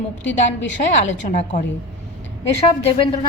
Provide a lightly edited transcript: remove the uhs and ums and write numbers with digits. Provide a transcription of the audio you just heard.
মুক্তিদান বিষয়ে আলোচনা করে। এসব দেবেন্দ্রনাথ।